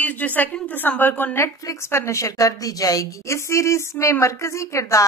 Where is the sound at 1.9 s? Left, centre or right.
Left.